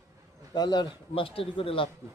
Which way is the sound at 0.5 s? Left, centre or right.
Left.